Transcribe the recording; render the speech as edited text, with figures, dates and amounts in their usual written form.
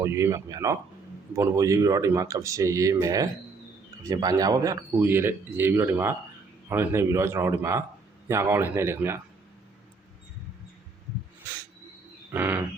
ရွေးမယ်ခင်ဗျာနော်။ပုံတစ်ပုံရွေးပြီးတော့ဒီမှာ caption ရေးမယ်။ caption ဘာညာပေါ့ဗျာ။တစ်ခုရေးလိုက်ရေးပြီးတော့ဒီမှာခေါင်းလေးနှိပ်ပြီးတော့ကျွန်တော်တို့ဒီမှာညကောင်းလေးနှိပ်လိုက်ခင်ဗျာ။อืม။